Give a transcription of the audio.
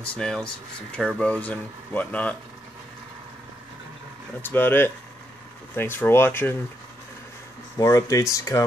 Snails, some turbos and whatnot. That's about it. Thanks for watching. More updates to come.